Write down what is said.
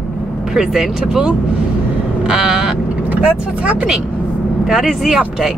Presentable. That's what's happening. That is the update.